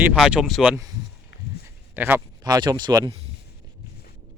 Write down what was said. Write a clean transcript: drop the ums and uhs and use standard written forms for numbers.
นี่พาชมสวน นะครับ พาชมสวน